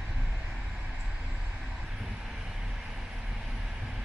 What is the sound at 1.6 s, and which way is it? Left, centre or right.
Vehicle, centre.